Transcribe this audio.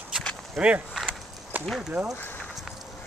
Come here. Come here, dog.